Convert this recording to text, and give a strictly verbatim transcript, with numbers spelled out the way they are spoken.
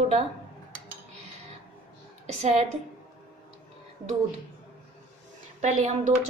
Soda, शहद, दूध। पहले हम दो।